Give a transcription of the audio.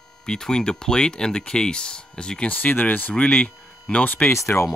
between the plate and the case. As you can see, there is really no space there almost.